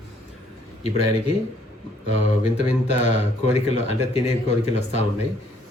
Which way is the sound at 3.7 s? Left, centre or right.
Centre.